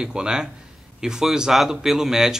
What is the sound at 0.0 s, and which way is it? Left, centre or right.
Speech, centre.